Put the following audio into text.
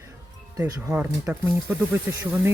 Теж гарний. Так мені подобається, що вони.